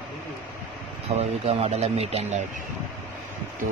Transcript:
हवाई का मॉडल है meet and light. तो।